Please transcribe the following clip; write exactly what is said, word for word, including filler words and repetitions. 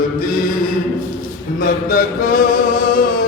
যদি মাফ না।